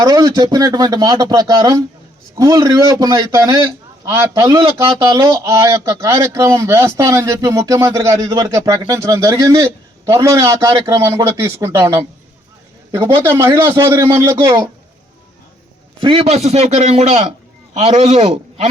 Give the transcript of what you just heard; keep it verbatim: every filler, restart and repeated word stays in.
ఆ రోజు చెప్పినటువంటి మాట ప్రకారం స్కూల్ రిఓపెన్ అయితేనే ఆ తల్లుల ఖాతాలో ఆ యొక్క కార్యక్రమం వేస్తానని చెప్పి ముఖ్యమంత్రి గారు ఇదివరకే ప్రకటించడం జరిగింది. త్వరలోనే ఆ కార్యక్రమాన్ని కూడా తీసుకుంటా ఉన్నాం. ఇకపోతే మహిళా సోదరీమణులకు ఫ్రీ బస్సు సౌకర్యం కూడా ఆ రోజు.